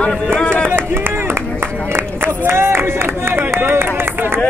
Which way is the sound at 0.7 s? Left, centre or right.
Right.